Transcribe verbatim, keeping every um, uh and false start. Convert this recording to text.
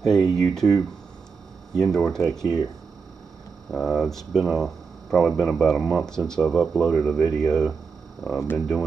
Hey YouTube, Yendor Tech here. Uh, it's been a probably been about a month since I've uploaded a video. I've uh, been doing